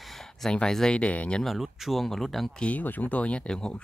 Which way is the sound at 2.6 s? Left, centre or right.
Left.